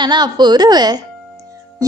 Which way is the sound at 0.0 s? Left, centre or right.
Right.